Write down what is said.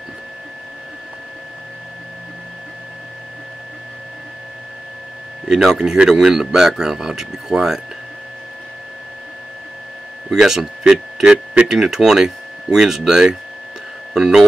You now can hear the wind in the background if I'll just be quiet. We got some 15 to 20 winds today from the north.